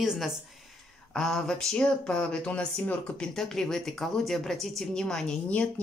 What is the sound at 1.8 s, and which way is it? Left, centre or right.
Speech, left.